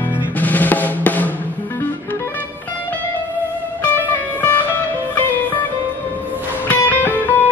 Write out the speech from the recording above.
(no speech)